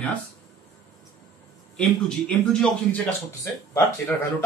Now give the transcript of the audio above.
M2G, M2G অবশ্যই নিচে কাজ করতেছে, বাট এটার ভ্যালুটা।